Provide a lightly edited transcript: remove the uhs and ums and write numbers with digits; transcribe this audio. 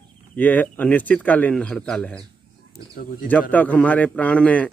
ये अनिश्चितकालीन हड़ताल है, जब तक हमारे प्राण में।